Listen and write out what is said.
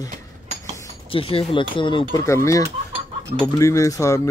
चीखें फ्लेक्सें मैंने ऊपर करनी है। बबली ने साहब ने।